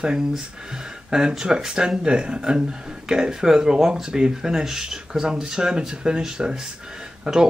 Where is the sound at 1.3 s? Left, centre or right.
Centre.